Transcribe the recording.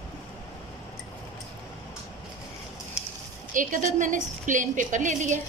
एक अदद मैंने प्लेन पेपर ले लिया है।